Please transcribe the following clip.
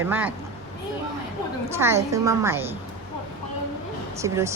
มาก ใช่ซื้อมาใหม่ ชิมดู。